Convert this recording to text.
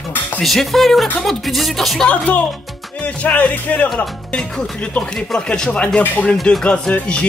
Mais j'ai faim, elle est où la commande? Depuis 18h, je suis là. Attends. شحال quelle heure là? Écoute, le temps que les plaques elles chauffent, عندي un problème de gaz.